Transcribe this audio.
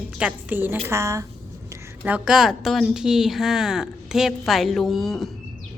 กัดสีนะคะ แล้วก็ต้นที่5เทพสายลุง